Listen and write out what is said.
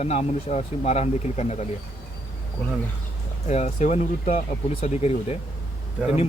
त्यांना अमानुष अशी मारहाण देखील करण्यात आली आहे. कोणाला? सेवानिवृत्त पोलीस अधिकारी होते. त्यांनी.